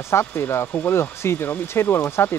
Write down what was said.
Sắt thì là không có được, xi thì nó bị chết luôn, còn sắt thì.